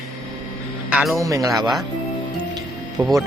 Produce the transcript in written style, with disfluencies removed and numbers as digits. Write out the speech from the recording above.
အားလုံးမင်္ဂလာပါ။ ဘိုဘို။